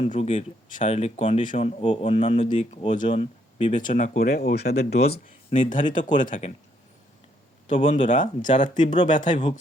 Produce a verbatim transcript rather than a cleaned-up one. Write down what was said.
রোগীর শারীরিক কন্ডিশন ও অন্যান্য দিক, ওজন বিবেচনা করে ঔষধের ডোজ নির্ধারিত করে থাকেন। তো বন্ধুরা, যারা তীব্র ব্যথায় ভুগছে।